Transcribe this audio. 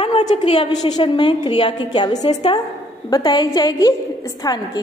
स्थानवाचक क्रिया विशेषण में क्रिया की क्या विशेषता बताई जाएगी? स्थान की।